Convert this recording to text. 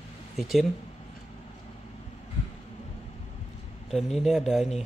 Licin. Dan ini ada ini.